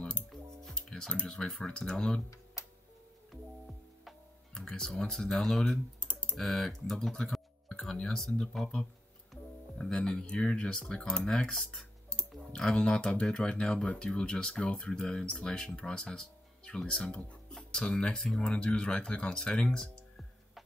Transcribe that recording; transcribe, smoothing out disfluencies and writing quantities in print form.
Okay, so just wait for it to download. Okay, so once it's downloaded, double click on yes in the pop-up, and then in here just click on next. I will not update right now, but you will just go through the installation process. It's really simple. So the next thing you want to do is right click on settings.